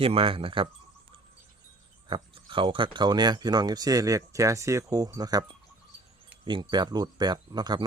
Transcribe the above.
ที่มานะครับ ครับเขาคักเขาเนี่ยพี่น้อง FC เรียกแค่ซี่คู่นะครับ วิ่ง8รูด8นะครับ